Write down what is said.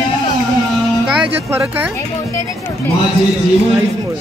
काय याच्यात फरक काय? हे मोठे ते छोटे. साईजमुळे.